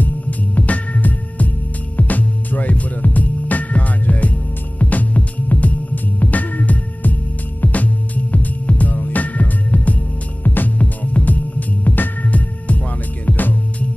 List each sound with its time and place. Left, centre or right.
0.0 s music: left
4.7 s organ: left
7.6 s music: left
10.4 s music: left